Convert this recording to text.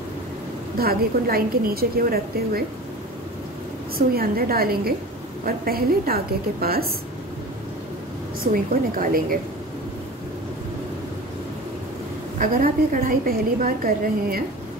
धागे को लाइन के नीचे की ओर रखते हुए सुई अंदर डालेंगे और पहले टाँके के पास सुई को निकालेंगे। अगर आप ये कढ़ाई पहली बार कर रहे हैं।